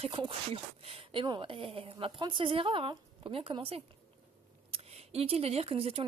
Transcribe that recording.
Très concluant. Mais bon, on va prendre ses erreurs, hein. Faut bien commencer. Inutile de dire que nous étions